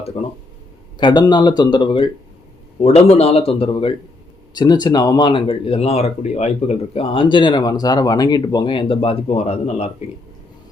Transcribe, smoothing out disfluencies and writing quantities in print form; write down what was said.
பார்த்துக்கணும். கடனால் தொந்தரவுகள், உடம்புனால தொந்தரவுகள், சின்ன சின்ன அவமானங்கள் இதெல்லாம் வரக்கூடிய வாய்ப்புகள் இருக்குது. ஆஞ்சநேயரை மனசார வணங்கிட்டு போங்க, எந்த பாதிப்பும் வராது, நல்லா இருப்பீங்க.